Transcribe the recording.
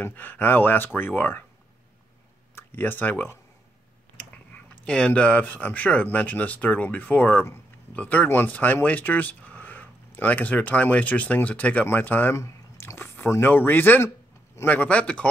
And I will ask where you are. Yes, I will. And I'm sure I've mentioned this third one before. The third one's time wasters. And I consider time wasters things that take up my time for no reason. Like if I have to call